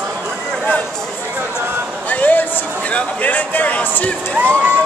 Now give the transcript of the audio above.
Get up, minute 30.